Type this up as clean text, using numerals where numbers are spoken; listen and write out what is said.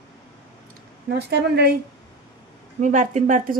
नमस्कार मंडळी, मी भारती भारती.